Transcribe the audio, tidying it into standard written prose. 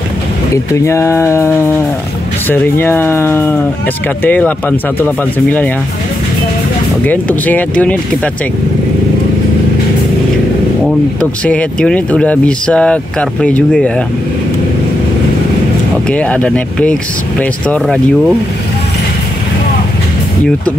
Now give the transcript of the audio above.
Itunya serinya SKT 8189 ya. Oke, untuk si head unit kita cek. Untuk si head unit udah bisa CarPlay juga ya. Oke, ada Netflix, Play Store, radio, YouTube.